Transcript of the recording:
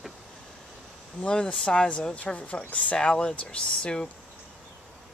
I'm loving the size of it. It's perfect for like salads or soup.